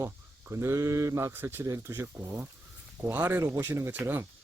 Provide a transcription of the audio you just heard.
그늘막 설치를 해 두셨고, 그 아래로 보시는 것처럼.